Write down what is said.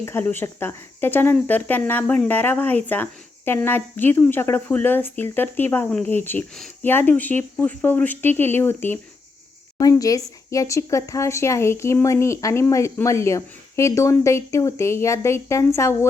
घालू शकता. त्याच्यानंतर त्यांना भंडारा व्हायचा. त्यांना जी तुमच्याकडं फुलं असतील तर ती वाहून घ्यायची. या दिवशी पुष्पवृष्टी केली होती. म्हणजेच याची कथा अशी आहे की मणी आणि मल्य हे दोन दैत्य होते. या दैत्यांचा वध.